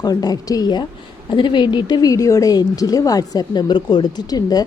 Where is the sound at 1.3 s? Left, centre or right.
Left.